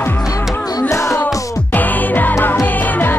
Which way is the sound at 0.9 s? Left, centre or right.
Left.